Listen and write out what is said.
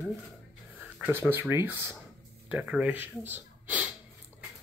Christmas wreaths, decorations.